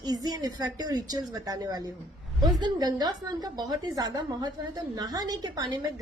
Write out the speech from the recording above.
Easy and effective rituals बताने वाली हूँ। उस दिन गंगा स्नान का बहुत ही ज्यादा महत्व है, तो नहाने के पानी में।